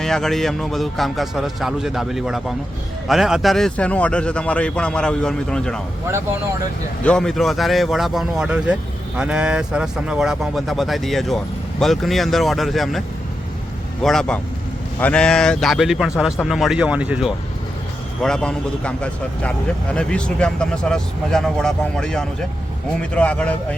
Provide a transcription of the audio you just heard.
અહીંયા આગળ એમનું બધું કામકાજ સરસ ચાલુ છે દાબેલી વડાપાવનું. અને અત્યારે શેનો ઓર્ડર છે તમારો, એ પણ અમારા વ્યુઅર મિત્રોને જણાવો. વડાપાવનો ઓર્ડર છે. જો મિત્રો, અત્યારે વડાપાવનો ઓર્ડર છે અને સરસ તમને વડાપાવ બનતા બતાવી દઈએ. જો, બલ્કની અંદર ઓર્ડર છે અમને વડાપાવ અને દાબેલી પણ સરસ તમને મળી જવાની છે. જો, વડાપાવનું બધું કામકાજ સરસ ચાલુ છે અને 20 રૂપિયામાં તમને સરસ મજાનો વડાપાવ મળી જવાનું છે. હું મિત્રો આગળ.